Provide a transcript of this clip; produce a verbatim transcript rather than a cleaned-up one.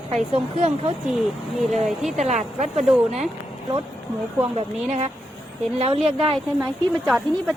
ไข่ทรงเครื่องข้าวจี่นี่เลยที่ตลาดวัดประดูนะรถหมูพวงแบบนี้นะคะ เห็นแล้วเรียกได้ใช่ไหมพี่มาจอดที่นี่ประ